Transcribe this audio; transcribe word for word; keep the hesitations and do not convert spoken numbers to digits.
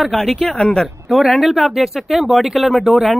गाड़ी के अंदर। डोर हैंडल पे आप देख सकते हैं बॉडी कलर में डोर हैंडल।